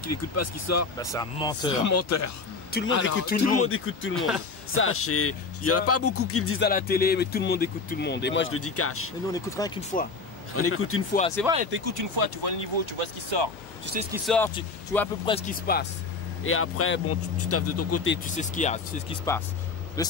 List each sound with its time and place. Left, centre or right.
0.0 s speech: left
0.9 s speech: centre
1.7 s speech: left
3.0 s speech: left
9.3 s speech: centre
10.5 s speech: left
11.1 s speech: centre
11.4 s speech: centre
11.7 s speech: right
14.1 s speech: centre